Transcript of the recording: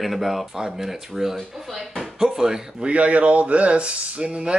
In about 5 minutes, really. Hopefully. Hopefully. We got to get all this in there.